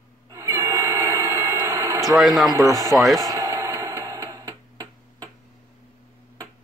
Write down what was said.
Try number 5.